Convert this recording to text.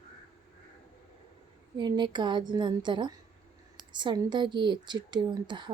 ಎಣ್ಣೆ ಕಾದ ನಂತರ ಸಣ್ಣದಾಗಿ ಹೆಚ್ಚಿಟ್ಟಿರುವಂತಹ.